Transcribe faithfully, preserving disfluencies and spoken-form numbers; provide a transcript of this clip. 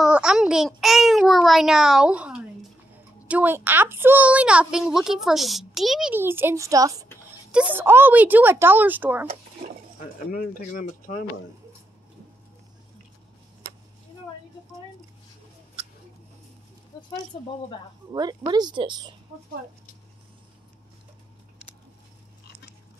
I'm getting angry right now. Doing absolutely nothing, looking for D V Ds and stuff. This is all we do at Dollar Store. I, I'm not even taking that much time on it. You know what I need to find? Let's find some bubble bath. What? What is this? What's what?